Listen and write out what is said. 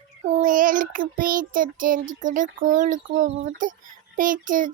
உங்களுக்கு பீச்ச தெரிஞ்சுக்கிட்டு கோவிலுக்கு போகும்போது பீச்சு.